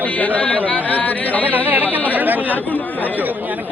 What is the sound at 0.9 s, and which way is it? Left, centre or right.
Speech, left.